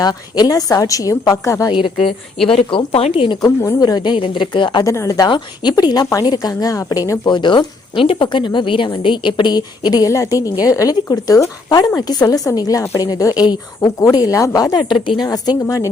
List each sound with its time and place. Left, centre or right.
0.0 s a woman's voice: left
2.0 s speech: centre
2.6 s speech: left
3.8 s speech: left
4.8 s a woman's voice: left
7.3 s a woman's voice: left
13.4 s a woman's voice: left
14.0 s a woman's voice: left
15.6 s a woman's voice: left